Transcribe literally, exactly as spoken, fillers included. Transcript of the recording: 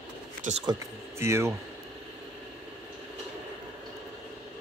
Just quick view.